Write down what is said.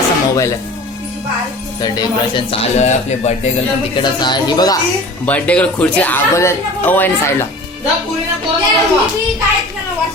Mobile आहे. तर decoration चालू आहे. आपले बर्थडे गर्ल पण तिकडच आहे. ही बघा, बर्थडे गर्ल खुर्ची अगोदर. ओ आहे साईडला.